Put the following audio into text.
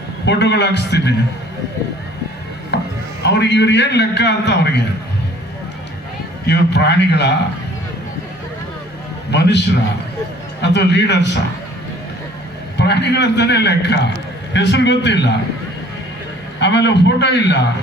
ಫೋಟೋಗಳು ಹಾಕಿಸ್ತೀನಿ. ಅವ್ರಿಗೆ ಇವ್ರು ಏನು ಲೆಕ್ಕ ಅಂತ ಅವ್ರಿಗೆ. ಇವ್ರು ಪ್ರಾಣಿಗಳ, ಮನುಷ್ಯರ ಅಥವಾ ಲೀಡರ್ಸ? ಪ್ರಾಣಿಗಳಂತಾನೆ ಲೆಕ್ಕ. ಹೆಸರು ಗೊತ್ತಿಲ್ಲ, ಆಮೇಲೆ ಫೋಟೋ ಇಲ್ಲ.